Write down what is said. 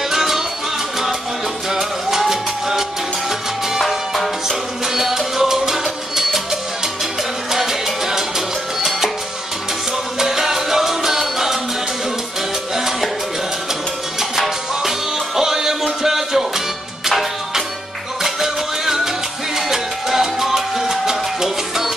La loma, mama, yo canto. Son de la loma, cantan el llano. Son de la loma, mama, yo cantan el llano. Oye, muchacho, lo que te voy a decir esta noche está cosa.